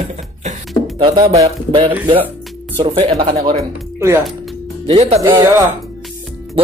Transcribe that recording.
Ternyata banyak banyak bilang survei enakan yang oren. Iya. Jadi Iyalah.